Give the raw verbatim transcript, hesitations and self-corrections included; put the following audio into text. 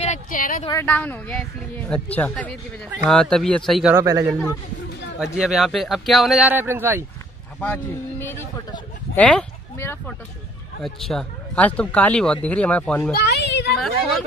मेरा चेहरा थोड़ा डाउन हो गया इसलिए। अच्छा, तबीयत की वजह से। हाँ तबीयत सही करो पहले जल्दी। और जी अब यहाँ पे अब क्या होने जा रहा है प्रिंस भाई? मेरी फोटोशूट है? मेरा फोटोशूट। अच्छा, आज तुम काली बहुत दिख रही है हमारे फोन में।